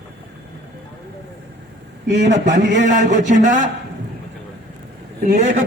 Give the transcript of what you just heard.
ఈయన పని చేయడానికి వచ్చిందా లేక?